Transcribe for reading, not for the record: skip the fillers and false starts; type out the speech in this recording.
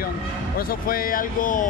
Por eso fue algo.